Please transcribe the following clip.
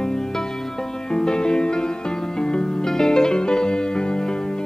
(no speech)